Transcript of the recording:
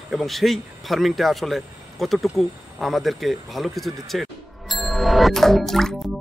এবং সেই ফার্মিংটা আসলে কতটুকু আমাদেরকে ভালো কিছু দিচ্ছে।